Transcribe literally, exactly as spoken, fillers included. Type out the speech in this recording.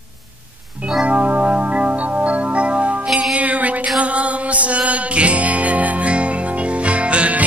Here it comes again. The